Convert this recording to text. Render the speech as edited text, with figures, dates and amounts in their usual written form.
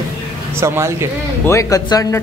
संभाल के। वो एक कच्चा अंडा।